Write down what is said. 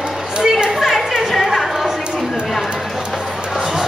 是一个再见全垒打的时候，心情怎么样？